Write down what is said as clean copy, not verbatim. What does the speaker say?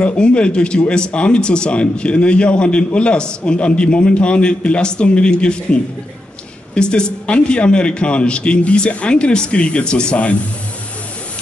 Umwelt durch die US-Army zu sein? Ich erinnere hier auch an den Urlass und an die momentane Belastung mit den Giften. Ist es antiamerikanisch, gegen diese Angriffskriege zu sein?